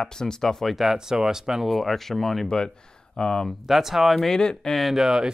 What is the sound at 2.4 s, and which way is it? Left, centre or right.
Speech, centre.